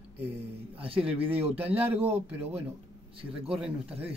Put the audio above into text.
Hacer el video tan largo, pero bueno, si recorren nuestras redes.